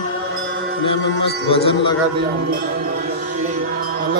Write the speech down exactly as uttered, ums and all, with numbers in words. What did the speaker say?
और यहाँ में मस्त भजन लगा दिया हम लोग। अलग।